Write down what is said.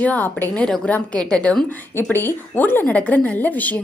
அப்படின்னு ரகுராம் கேட்டதும், இப்படி ஊர்ல நடக்கிற நல்ல விஷயம்.